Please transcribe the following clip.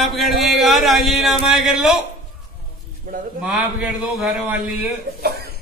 माफ कर देगा, राजीनामा कर लो, माफ कर दो घर वाली।